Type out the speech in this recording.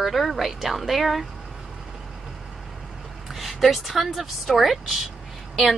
Right down there. There's tons of storage, and